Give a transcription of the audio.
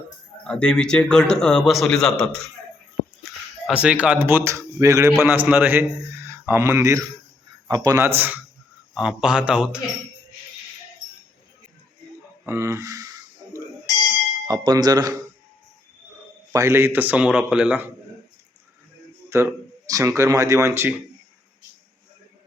देवीचे घट बसवले जातात. असं एक अद्भुत वेगळेपण असणारं हे मंदिर आपण आज पाहत आहोत. आपण जर पाहिलं इथं समोर आपल्याला तर शंकर महादेवांची.